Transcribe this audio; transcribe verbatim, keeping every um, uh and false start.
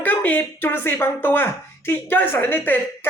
ก็มีจุลินทรีย์บางตัวที่ย่อยสารไนเตรต